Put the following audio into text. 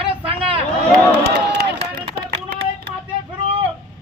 खरंच सांगा. त्याच्यानंतर पुन्हा एक माते फिरू.